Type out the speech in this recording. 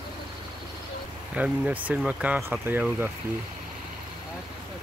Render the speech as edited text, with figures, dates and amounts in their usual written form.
هم نفس المكان خطية وقف فيه.